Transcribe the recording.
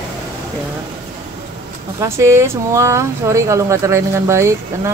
Ya. Makasih semua. Sorry kalau nggak terlayan dengan baik karena